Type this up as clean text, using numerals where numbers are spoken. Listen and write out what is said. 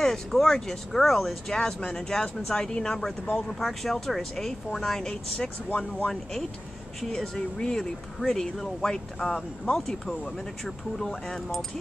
This gorgeous girl is Jasmine, and Jasmine's ID number at the Baldwin Park Shelter is A4986118. She is a really pretty little white Maltipoo, a miniature poodle and Maltese.